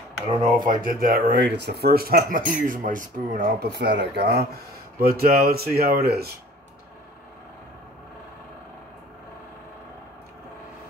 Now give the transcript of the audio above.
I don't know if I did that right. It's the first time I used my spoon. How pathetic, huh? But let's see how it is.